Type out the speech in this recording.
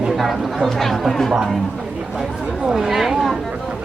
นะครับจนถึงปัจจุบัน โอ้โห